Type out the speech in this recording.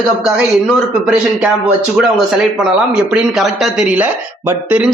கப்புக்காக இன்னொரு preparation camp வச்சு கூட அவங்க செலக்ட் பண்ணலாம். எப்படின்னு கரெக்டா தெரியல. பட் தெரிஞ்ச.